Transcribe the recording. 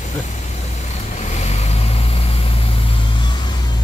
(no speech)